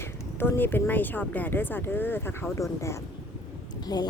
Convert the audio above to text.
ต้นนี้เป็นไม้ชอบแดดเด้อจ้าเด้อถ้าเขาโดนแดด ห